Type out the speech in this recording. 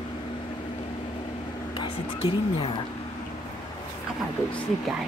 Guys, it's getting there. I gotta go to sleep, guys.